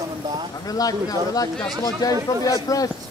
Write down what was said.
And relax now, relax now. Come on, James, from behind, press.